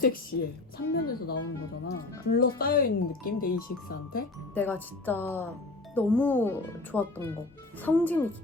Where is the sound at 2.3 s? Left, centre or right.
Left.